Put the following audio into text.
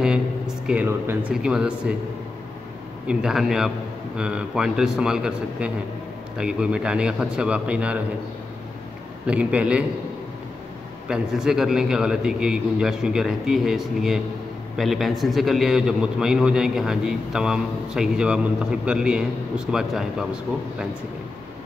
हैं स्केल और पेंसिल की मदद से। इम्तिहान में आप पॉइंटर इस्तेमाल कर सकते हैं ताकि कोई मिटाने का ख़दशा बाकी ना रहे, लेकिन पहले पेंसिल से कर लें कि गलती की गुंजाइश चूँकि रहती है, इसलिए पहले पेंसिल से कर लिया। जब मुतमईन हो जाएं कि हाँ जी तमाम सही जवाब मुंतखब कर लिए हैं, उसके बाद चाहें तो आप उसको पेन से करें।